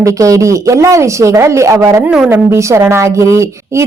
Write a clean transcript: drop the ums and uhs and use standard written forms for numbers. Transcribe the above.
ನಂಬಿಕೆ ಇಡಿ. ಎಲ್ಲಾ ವಿಷಯಗಳಲ್ಲಿ ಅವರನ್ನು ನಂಬಿ ಶರಣಾಗಿರಿ. ಈ.